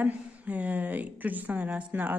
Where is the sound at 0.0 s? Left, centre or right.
Right.